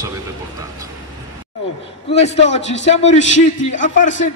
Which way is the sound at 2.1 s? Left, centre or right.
Centre.